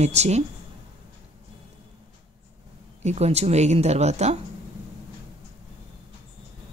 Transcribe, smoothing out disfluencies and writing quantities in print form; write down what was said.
మిర్చి ఇవి కొంచెం వేగిన తర్వాత.